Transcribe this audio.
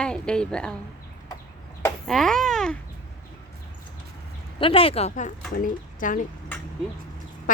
เดี๋ยวไปเอา แล้วได้ก่อพระวันนี้ เจ๊านี้